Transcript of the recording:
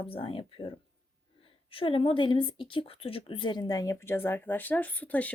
Trabzan yapıyorum. Şöyle modelimiz iki kutucuk üzerinden yapacağız arkadaşlar. Su taşı.